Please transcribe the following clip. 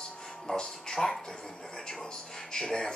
Most attractive individuals should have.